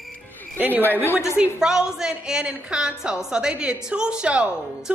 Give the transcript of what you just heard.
Anyway, we went to see Frozen and Encanto. So they did two shows.